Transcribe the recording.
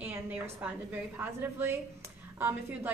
And they responded very positively. If you'd like